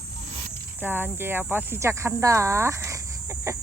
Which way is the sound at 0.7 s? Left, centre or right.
Centre.